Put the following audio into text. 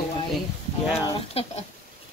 I think. Yeah.